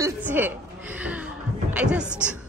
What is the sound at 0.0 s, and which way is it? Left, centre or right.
Chuckle, centre.